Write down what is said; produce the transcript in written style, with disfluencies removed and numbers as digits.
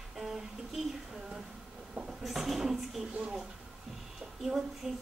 Такий просвітницький урок. І от.